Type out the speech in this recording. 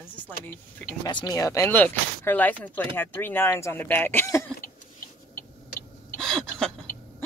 This lady freaking messed me up. And look, her license plate had 3 nines on the back.